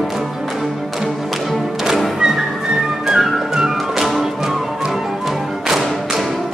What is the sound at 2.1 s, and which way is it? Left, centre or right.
Music, centre.